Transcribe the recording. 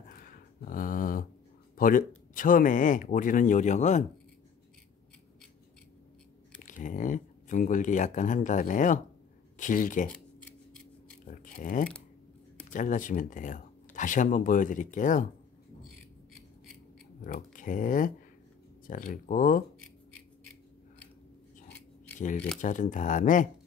처음에 오리는 요령은 이렇게 둥글게 약간 한 다음에요, 길게 이렇게 잘라주면 돼요. 다시 한번 보여드릴게요. 이렇게 자르고 길게 자른 다음에.